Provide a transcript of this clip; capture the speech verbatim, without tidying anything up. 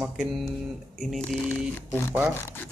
Semakin ini dipompa.